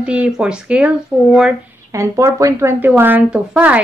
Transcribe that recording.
For scale 4, and 4.21 to 5.